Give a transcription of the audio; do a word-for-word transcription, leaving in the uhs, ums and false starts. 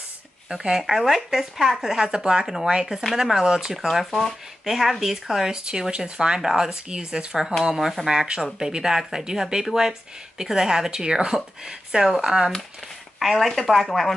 Okay, I like this pack because it has the black and white, because some of them are a little too colorful. They have these colors too, which is fine, but I'll just use this for home or for my actual baby bag, because I do have baby wipes because I have a two-year-old. So um, I like the black and white one.